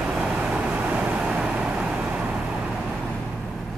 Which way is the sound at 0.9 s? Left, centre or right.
Centre.